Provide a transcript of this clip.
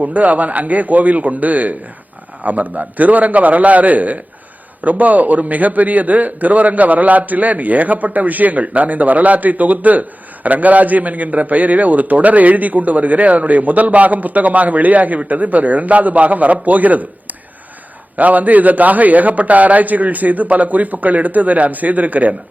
கொண்டு அவன் அங்கே கோவில் கொண்டு அமர்ந்தான். திருவரங்க வரலாறு ரொம்ப ஒரு மிகப்பெரியது. திருவரங்க வரலாற்றிலே ஏகப்பட்ட விஷயங்கள். நான் இந்த வரலாற்றை தொகுத்து ரங்கராஜ்யம் என்கின்ற பெயரிலே ஒரு தொடரை எழுதி கொண்டு வருகிறேன். அதனுடைய முதல் பாகம் புத்தகமாக வெளியாகிவிட்டது. இப்ப இரண்டாவது பாகம் வரப்போகிறது. நான் இதற்காக ஏகப்பட்ட ஆராய்ச்சிகள் செய்து பல குறிப்புகள் எடுத்து இதை நான் செய்திருக்கிறேன்.